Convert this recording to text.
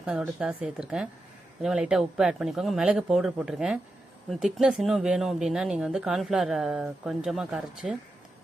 அதோட சாஸ் சேர்த்துருக்கேன். கொஞ்சமாக லைட்டாக உப்பு ஆட் பண்ணிக்கோங்க. மிளகு பவுடர் போட்டிருக்கேன். திக்னஸ் இன்னும் வேணும் அப்படின்னா நீங்கள் வந்து கார்ன்ஃப்ளவர் கொஞ்சமாக கரைச்சி.